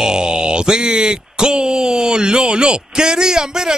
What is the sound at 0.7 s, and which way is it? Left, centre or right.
A man's voice, right.